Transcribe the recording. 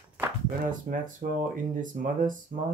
Venus Maxwell in this Mother's Month.